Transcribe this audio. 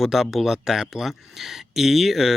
Вода була тепла і.